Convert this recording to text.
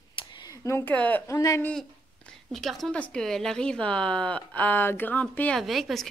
Donc on a mis du carton parce qu'elle arrive à grimper avec, parce que.